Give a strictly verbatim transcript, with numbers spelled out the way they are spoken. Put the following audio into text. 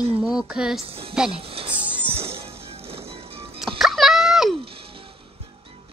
Marcus Bennett. Oh, come on!